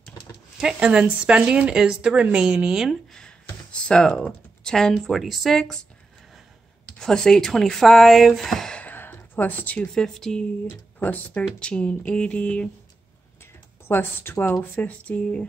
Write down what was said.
Okay, and then spending is the remaining. So 1046 plus 825 plus 250 plus 1380 plus 1250.